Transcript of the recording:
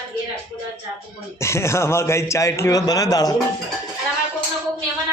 ઘેર આખો દાડો ચા તો બને. અમારે કઈ ચા એટલી વખત બને દાડા. અને અમારે કોકનો કોક મહેમાન.